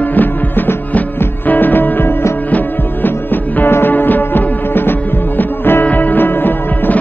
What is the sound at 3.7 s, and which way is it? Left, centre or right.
Music, left.